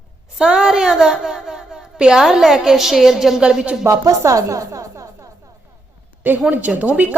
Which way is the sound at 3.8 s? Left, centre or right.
Right.